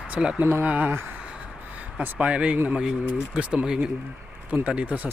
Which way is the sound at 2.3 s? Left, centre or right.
Centre.